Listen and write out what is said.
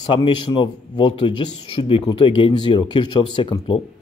Summation of voltages should be equal to again 0, Kirchhoff's second law.